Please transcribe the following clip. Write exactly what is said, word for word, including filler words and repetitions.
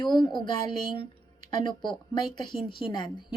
Yung ugaling ano po, may kahinhinan.